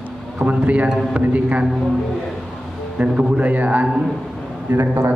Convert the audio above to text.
Kementerian Pendidikan dan Kebudayaan, Direktorat.